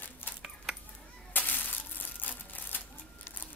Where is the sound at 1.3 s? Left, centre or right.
Left.